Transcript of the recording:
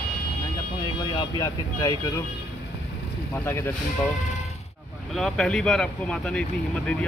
मैं कहता हूँ एक बार आप भी आके ट्राई करो, माता के दर्शन पाओ। मतलब आप पहली बार आपको माता ने इतनी हिम्मत दे दी।